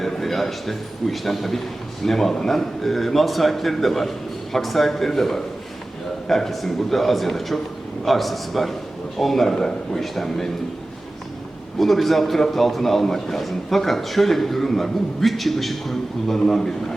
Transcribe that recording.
Veya işte bu işten tabii nemalanan mal sahipleri de var, hak sahipleri de var. Herkesin burada az ya da çok arsası var. Onlar da bu işten memnun. Bunu bir zapturapt altına almak lazım. Fakat şöyle bir durum var. Bu bütçe dışı kullanılan bir kaynak.